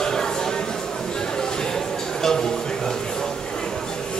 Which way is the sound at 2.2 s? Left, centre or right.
Centre.